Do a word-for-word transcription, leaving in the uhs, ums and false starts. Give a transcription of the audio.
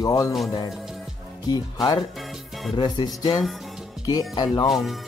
All know that कि हर resistance के along.